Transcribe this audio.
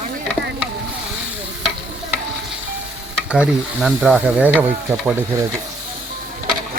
கறி நன்றாக வேக வைக்கப்படுகிறது.